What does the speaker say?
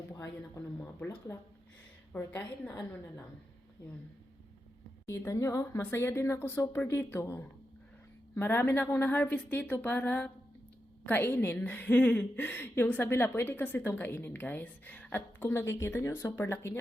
Buhayan ako ng mga bulaklak or kahit na ano na lang. Yun. Kita nyo, oh, masaya din ako super dito. Marami na akong na-harvest dito para kainin. Yung sa bila, pwede kasi itong kainin, guys. At kung nakikita nyo, super laki niya.